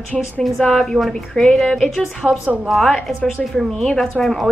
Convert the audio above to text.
Change things up, you want to be creative. It just helps a lot, especially for me. That's why I'm always